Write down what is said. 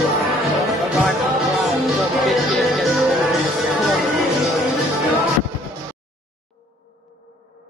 Arrived at the ground for the big game against Bolton. Come on, the Bluebirds.